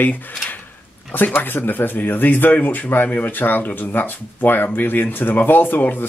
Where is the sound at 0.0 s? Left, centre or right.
Left.